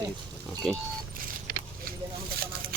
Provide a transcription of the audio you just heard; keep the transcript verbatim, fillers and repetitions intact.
Okay.